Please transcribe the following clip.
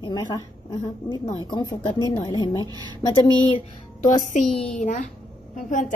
เห็นไหมคะนิดหน่อยกล้องโฟกัสนิดหน่อยแล้วเห็นไหมมันจะมีตัว C นะ เพื่อนๆ